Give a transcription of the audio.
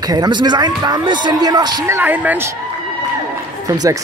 Okay, da müssen wir sein. Da müssen wir noch schneller hin, Mensch. 5, 6.